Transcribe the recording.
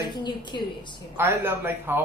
Making you curious, you know. I love like how